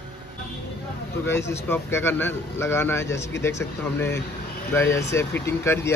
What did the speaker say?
तो गाइस इसको आप क्या करना है, लगाना है। जैसे कि देख सकते हो हमने बढ़िया से फिटिंग कर दिया।